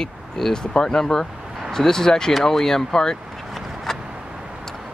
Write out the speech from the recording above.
Is the part number. So this is actually an OEM part.